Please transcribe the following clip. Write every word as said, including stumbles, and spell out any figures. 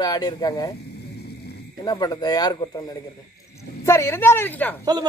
ஆடி இருக்காங்க. என்ன பண்றது, யாரு குற்றம் நினைக்கிறது? சரி, இருந்தாலும் இருக்கட்டும். சொல்லுமா.